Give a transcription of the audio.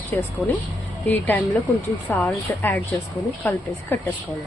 చేసుకొని ఈ టైంలో కొంచెం సాల్ట్ యాడ్ చేసుకొని కలిపేసి కట్టేసుకోవాలి.